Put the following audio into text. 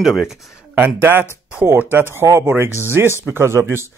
Grindavik. And that port, that harbor exists because of this.